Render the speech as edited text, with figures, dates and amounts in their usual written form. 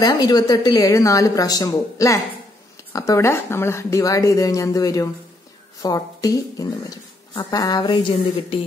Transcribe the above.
28-ൽ 7 4 പ്രാവശ്യം പോവും അല്ലേ? അപ്പൊ ഇവിടെ നമ്മൾ ഡിവൈഡ് ചെയ്ത് കഴിഞ്ഞാൽ എന്ത് വരും? 40 എന്ന് വരും. അപ്പൊ ആവറേജ് എന്ത് കിട്ടി?